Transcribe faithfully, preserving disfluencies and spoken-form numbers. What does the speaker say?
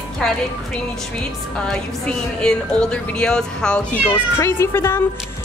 Catit creamy treats. Uh, you've seen in older videos how he goes crazy for them.